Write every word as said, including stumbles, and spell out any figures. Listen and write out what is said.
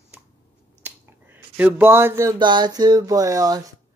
The Boston basketball players.